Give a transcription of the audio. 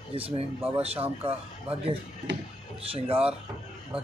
जिसमें बाबा श्याम का भव्य श्रृंगार।